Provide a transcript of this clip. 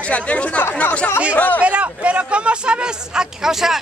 O sea, tiene que ser una cosa muy rápida. Pero ¿cómo sabes? O sea,